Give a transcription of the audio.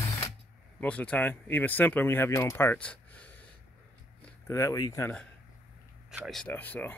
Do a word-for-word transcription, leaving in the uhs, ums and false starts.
Most of the time, even simpler when you have your own parts, 'cause that way you kinda try stuff. So.